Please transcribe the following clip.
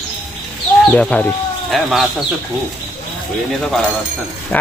ব্যাপারী। হ্যাঁ, মাছ আছে খুব, ওই নিয়ে তো পারা যাচ্ছে না।